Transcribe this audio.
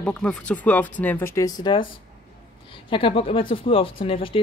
Bock, immer zu früh aufzunehmen, verstehst du das? Ich habe keinen Bock, immer zu früh aufzunehmen, verstehst